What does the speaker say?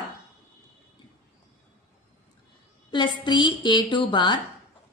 Plus 3a2 bar.